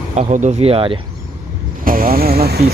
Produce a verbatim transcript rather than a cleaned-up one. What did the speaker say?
A rodoviária. Tá lá na, na pista.